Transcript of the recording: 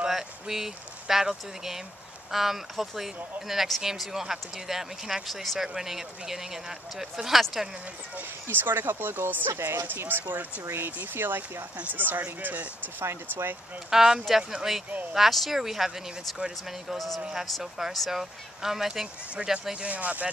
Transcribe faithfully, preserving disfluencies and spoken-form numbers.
But we battled through the game. Um, hopefully in the next games we won't have to do that. We can actually start winning at the beginning and not do it for the last ten minutes. You scored a couple of goals today. The team scored three. Do you feel like the offense is starting to, to find its way? Um, definitely. Last year we haven't even scored as many goals as we have so far, so um, I think we're definitely doing a lot better.